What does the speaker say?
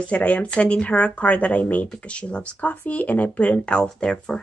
I said I am sending her a card that I made because she loves coffee, and I put an elf there for